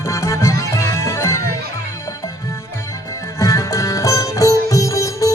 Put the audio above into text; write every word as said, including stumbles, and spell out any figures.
(no speech)